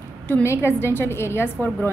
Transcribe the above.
To make residential areas for growing.